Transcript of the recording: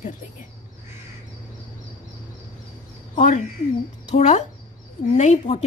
कर देंगे और थोड़ा नई पॉटिंग।